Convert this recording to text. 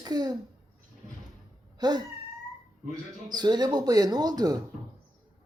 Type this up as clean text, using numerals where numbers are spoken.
Aşkım. Ha? Söyle babaya, ne oldu?